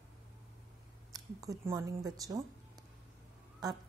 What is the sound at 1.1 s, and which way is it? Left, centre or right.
Speech, centre.